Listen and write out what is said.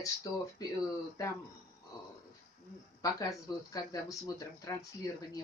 Что там показывают, когда мы смотрим транслирование.